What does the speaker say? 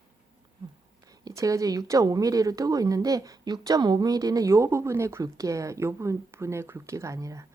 제가 지금 6.5mm로 뜨고 있는데 6.5mm는 요 부분의 굵기예요. 요 부분의 굵기가 아니라.